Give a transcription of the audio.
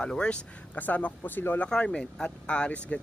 Followers. Kasama ko po si Lola Carmen at Aris.